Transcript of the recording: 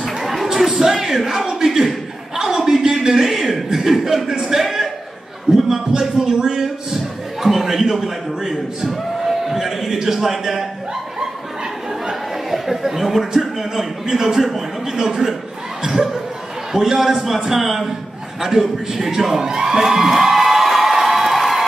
What you saying? I will be getting it in. You understand? With my plate full of ribs. Come on now, you know we like the ribs. We gotta eat it just like that. You don't want to drip nothing on you. Don't get no drip on you. Don't get no drip. Well, y'all, that's my time. I do appreciate y'all. Thank you.